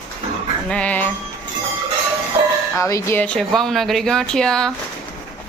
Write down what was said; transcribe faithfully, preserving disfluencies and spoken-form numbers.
અને આવી ગયા છે ભાવનગરી ગાંઠિયા.